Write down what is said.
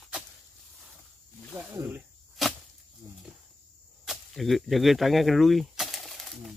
Jaga, jaga tangan kena duri.